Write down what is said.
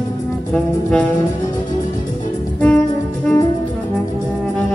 (no speech)